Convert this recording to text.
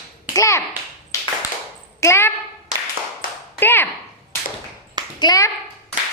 Clap, clap, tap, clap.